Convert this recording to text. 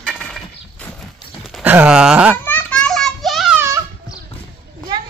હા.